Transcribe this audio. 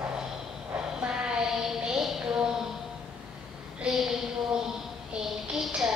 My bedroom, living room, and kitchen.